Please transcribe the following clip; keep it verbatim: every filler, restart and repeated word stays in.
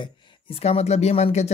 इसका मतलब ये मान के।